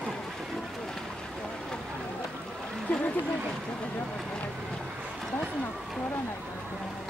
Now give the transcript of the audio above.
バスなんか通らないから。